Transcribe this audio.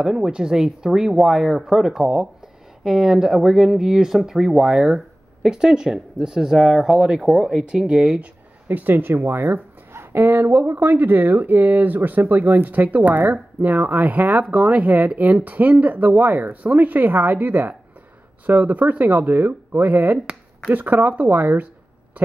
Which is a 3-wire protocol, and we're going to use some 3-wire extension. This is our HolidayCoro 18 gauge extension wire. And what we're going to do is we're simply going to take the wire. Now I have gone ahead and tinned the wire. So let me show you how I do that. So the first thing I'll do, go ahead, just cut off the wires.